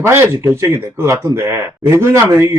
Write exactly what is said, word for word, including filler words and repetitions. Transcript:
봐야지 결정이 될 것 같은데, 왜 그러냐면 이게.